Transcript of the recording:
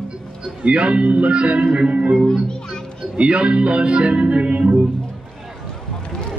يلا سمي وكل، يلا سمي وكل.